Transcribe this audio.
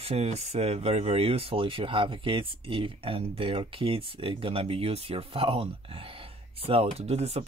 Is very, very useful if you have kids, and their kids are gonna be use your phone. So to do this